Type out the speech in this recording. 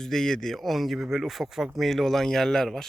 %7, 10 gibi böyle ufak ufak meyili olan yerler var.